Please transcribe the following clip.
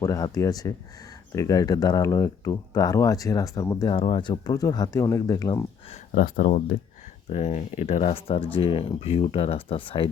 পরে হাতি আছে। তো এই গাড়িটা দাঁড়ালো একটু। তো আরও আছে রাস্তার মধ্যে, আরও আছে প্রচুর হাতি অনেক দেখলাম রাস্তার মধ্যে। তো এটা রাস্তার যে ভিউটা, রাস্তার সাইড।